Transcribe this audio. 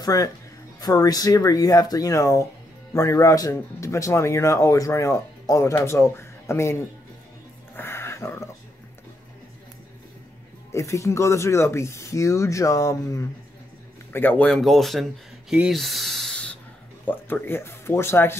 For a receiver, you have to, you know, run your routes, and defensive lineman, you're not always running all the time. So, I mean, I don't know. If he can go this week, that'll be huge. We got William Gholston. He's, what, 3, 4 sacks.